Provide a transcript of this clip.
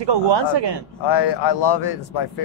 Once again. I love it. It's my favorite.